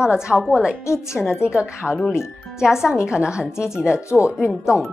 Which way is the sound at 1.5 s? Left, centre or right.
Centre.